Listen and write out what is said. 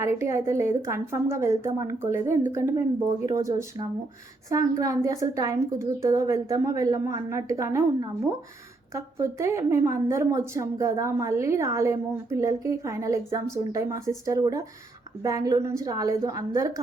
Clarity అయితే లేదు, కన్ఫామ్గా వెళ్తాం అనుకోలేదు. ఎందుకంటే మేము భోగి రోజు వచ్చినాము, సంక్రాంతి అసలు టైం కుదురుతుందో వెళ్తామో వెళ్ళమో అన్నట్టుగానే ఉన్నాము. కాకపోతే మేము అందరం వచ్చాం కదా, మళ్ళీ రాలేము, పిల్లలకి ఫైనల్ ఎగ్జామ్స్ ఉంటాయి, మా సిస్టర్ కూడా బెంగళూరు నుంచి రాలేదు, అందరు.